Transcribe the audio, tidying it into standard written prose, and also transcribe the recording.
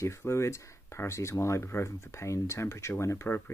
Of fluids, paracetamol, ibuprofen for pain and temperature when appropriate.